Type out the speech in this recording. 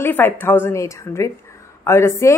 5800। ଆଉ ଏଇଟା ସେମ୍।